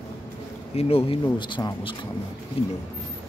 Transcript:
He knew his time was coming. He knew.